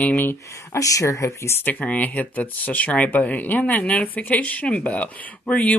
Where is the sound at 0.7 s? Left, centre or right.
Left.